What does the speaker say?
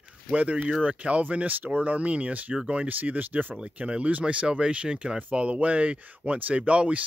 Whether you're a Calvinist or an Arminius, you're going to see this differently. Can I lose my salvation? Can I fall away? Once saved, always